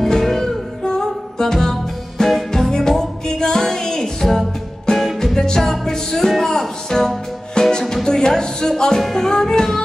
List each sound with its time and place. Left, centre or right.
0.0 s music: centre